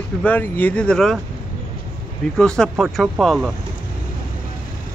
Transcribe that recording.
Biber 7 lira. Migros'ta çok pahalı.